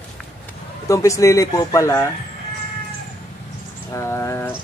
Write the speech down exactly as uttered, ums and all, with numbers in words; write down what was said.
Itong peace lily po pala, uh,